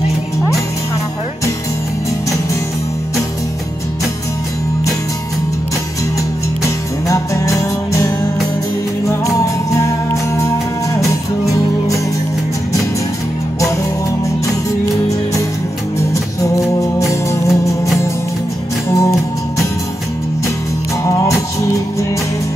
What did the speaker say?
That kind of hurt. And I found out a long time ago what a woman can do to a soul. Oh, all but she can't.